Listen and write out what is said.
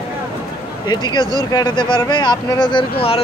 এটিকে জোর কাটাতে পারবে। আপনারা যেরকম আরো।